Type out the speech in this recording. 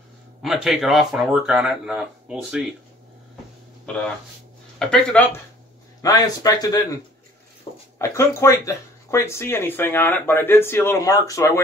I'm going to take it off when I work on it, and we'll see. But I picked it up, and I inspected it, and I couldn't quite see anything on it, but I did see a little mark, so I went